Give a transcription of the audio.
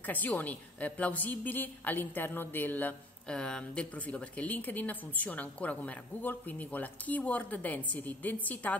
Occasioni plausibili all'interno del profilo, perché LinkedIn funziona ancora come era Google, quindi con la keyword density, densità.